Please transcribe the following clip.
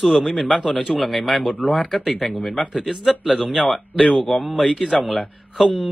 Xu hướng với miền Bắc thôi. Nói chung là ngày mai một loạt các tỉnh thành của miền Bắc thời tiết rất là giống nhau ạ, đều có mấy cái dòng là không.